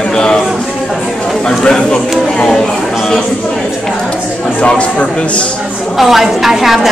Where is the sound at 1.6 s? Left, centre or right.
Centre.